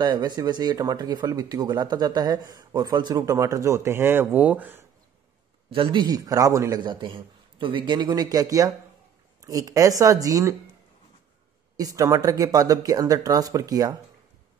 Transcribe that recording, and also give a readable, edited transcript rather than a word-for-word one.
है वैसे वैसे ये टमाटर की फल भित्ति को गलाता जाता है और फलस्वरूप टमाटर जो होते हैं वो जल्दी ही खराब होने लग जाते हैं। तो वैज्ञानिकों ने क्या किया, एक ऐसा जीन इस टमाटर के पादप के अंदर ट्रांसफर किया।